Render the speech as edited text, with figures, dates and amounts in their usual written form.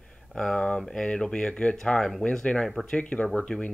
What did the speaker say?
And it'll be a good time. Wednesday night in particular, we're doing